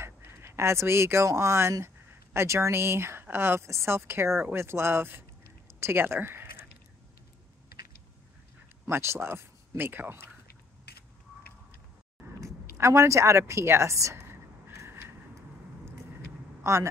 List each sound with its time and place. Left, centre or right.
0.0 s speech: right
8.8 s speech: right
12.4 s a woman's voice: right
14.8 s vehicle: right
16.6 s a man's voice: right